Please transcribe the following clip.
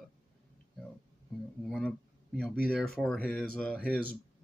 We want to be there for his.